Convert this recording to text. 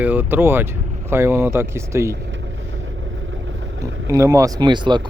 Його трогать, хай воно так і стоїть. Нема смысла.